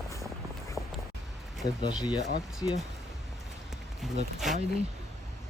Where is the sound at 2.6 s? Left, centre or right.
Centre.